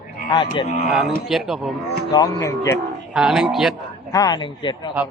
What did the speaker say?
57 517ครับผม 217 517 517 ครับ